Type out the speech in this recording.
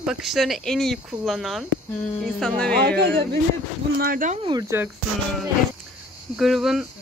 Bakışlarını en iyi kullanan insana veriyorum. Arkadaşlar, beni hep bunlardan vuracaksınız. Grubun.